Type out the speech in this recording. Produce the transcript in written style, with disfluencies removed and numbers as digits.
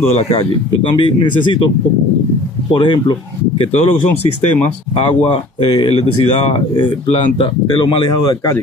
De la calle. Yo también necesito, por ejemplo, que todo lo que son sistemas, agua, electricidad, planta, esté lo más alejado de la calle.